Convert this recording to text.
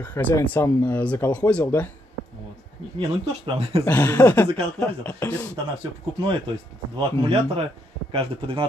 Хозяин сам заколхозил, да? Вот. Не, ну не то, что прям заколхозил. Это она все покупное, то есть два аккумулятора, каждый по 12.